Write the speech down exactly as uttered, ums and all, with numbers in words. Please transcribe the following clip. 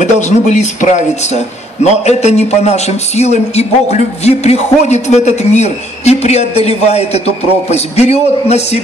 Мы должны были исправиться, но это не по нашим силам, и Бог любви приходит в этот мир и преодолевает эту пропасть, берет на себя.